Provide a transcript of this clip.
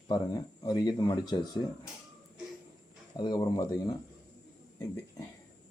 பாருங்கள், ஒரு ஈயத்தை மடித்தாச்சு. அதுக்கப்புறம் பார்த்தீங்கன்னா இப்படி.